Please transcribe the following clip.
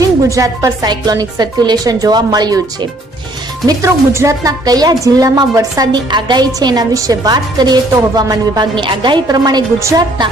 ગુજરાત પર cyclonic circulation જોવા મળ્યું છે. મિત્રો, ગુજરાતના કયા જિલ્લામાં વરસાદની આગાહી છે એના વિશે વાત કરીએ તો હવામાન વિભાગની આગાહી પ્રમાણે ગુજરાતના